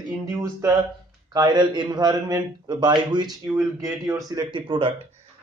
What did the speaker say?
Induce the chiral environment by which you will get your selective product.